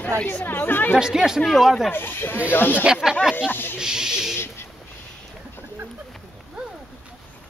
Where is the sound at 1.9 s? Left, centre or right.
Left.